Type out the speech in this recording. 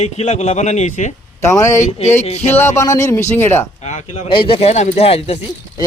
এই খিলাগুলা বানানি হইছে। তার মানে এই খিলা বানানির মেশিন এটা। হ্যাঁ, খিলা। এই দেখেন, আমি দেখা দিতেছি। এই।